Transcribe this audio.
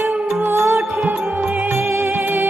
ওঠে রে।